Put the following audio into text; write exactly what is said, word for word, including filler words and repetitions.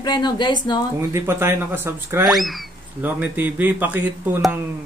No guys, no? Kung hindi pa tayo nakasubscribe, Lorne T V, pakihit po ng